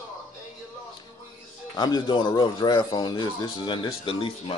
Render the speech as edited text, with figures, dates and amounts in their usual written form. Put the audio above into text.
I'm just doing a rough draft on this. This is the least of my